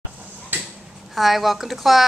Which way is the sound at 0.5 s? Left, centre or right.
Right.